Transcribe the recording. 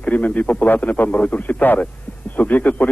Krime mbi popullatën e pambrojtur shqiptare. Subjektet.